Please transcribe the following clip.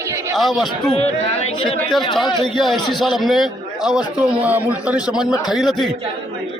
આ વસ્તુ 70 સાલ થઈ ગયા, 80 સાલ અમને આ વસ્તુ મુલતાની સમાજમાં થઈ નથી.